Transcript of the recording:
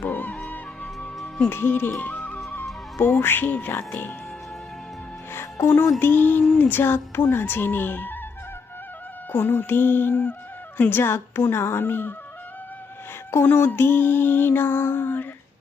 ধীরে পৌষের রাতে। কোনো দিন জাগবো না জেনে, কোনো দিন জাগবো না আমি, কোনো দিন আর।